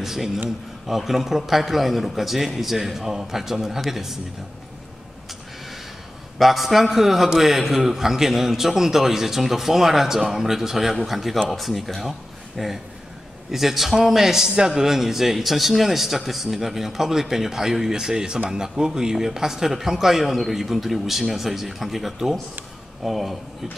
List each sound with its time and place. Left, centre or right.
0.0 s a man's voice: centre
6.3 s a man's voice: centre
13.5 s a man's voice: centre